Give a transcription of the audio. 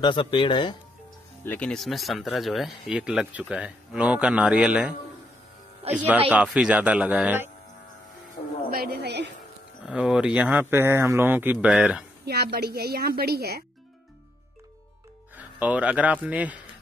छोटा सा पेड़ है लेकिन इसमें संतरा जो है एक लग चुका है। हम लोगों का नारियल है, इस बार काफी ज्यादा लगा है। और यहाँ पे है हम लोगों की बैर, यहाँ बड़ी है, यहाँ बड़ी है। और अगर आपने